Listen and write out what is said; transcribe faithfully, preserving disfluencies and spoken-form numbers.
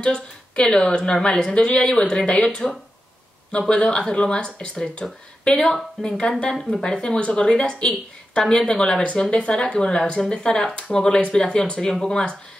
Anchos que los normales. Entonces yo ya llevo el treinta y ocho, no puedo hacerlo más estrecho. Pero me encantan, me parecen muy socorridas y también tengo la versión de Zara, que bueno, la versión de Zara, como por la inspiración, sería un poco más